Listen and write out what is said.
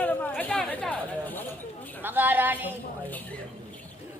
மகாராணி.